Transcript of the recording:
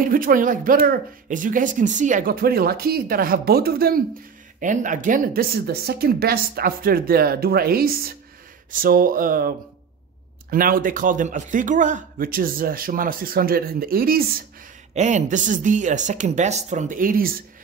Which one you like better? As you guys can see, I got very lucky that I have both of them. And again, this is the second best after the Dura Ace. So now they call them Ultegra, which is Shimano 600 in the 80s. And this is the second best from the 80s.